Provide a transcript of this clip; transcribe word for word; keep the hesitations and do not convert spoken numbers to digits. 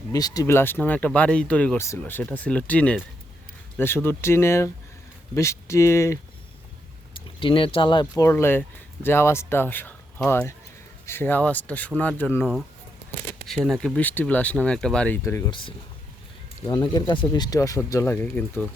বৃষ্টি বিলাস নামে একটা বাড়ি তৈরি করছিল, সেটা ছিল টিনের। যে শুধু টিনের বৃষ্টি টিনের চালায় পড়লে যে আওয়াজটা হয়, সে আওয়াজটা শোনার জন্য সে নাকি বৃষ্টি বিলাস নামে একটা বাড়ি তৈরি করছিল। অনেকের কাছে বৃষ্টি অসহ্য লাগে, কিন্তু।